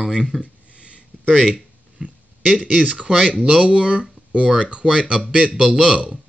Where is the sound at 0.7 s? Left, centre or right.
Right.